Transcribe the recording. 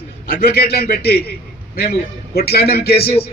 అడ్వకేట్లను పెట్టి మేము కొట్లాడినాం కేసు.